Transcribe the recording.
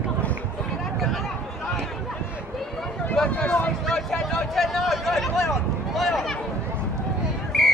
No, 10, no, 10, no, no, play on, play on.